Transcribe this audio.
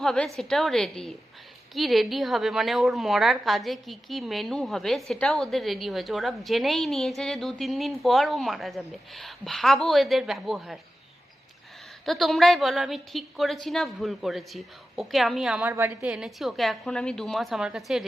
হবে সেটাও রেডি। কি রেডি হবে মানে ওর মরার কাজে কি কি মেনু হবে সেটাও ওদের রেডি হয়েছে। ওরা জেনেই নিয়েছে যে 2-3 দিন পর ও মারা যাবে। ভাবো এদের ব্যবহার। তো তোমরাই বলো আমি ঠিক করেছি না ভুল করেছি। ওকে আমি আমার বাড়িতে এনেছি, ওকে এখন আমি 2 মাস আমার কাছে।